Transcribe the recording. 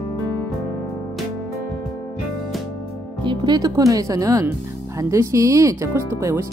이 브레드 코너에서는 반드시 코스트코에 오시면.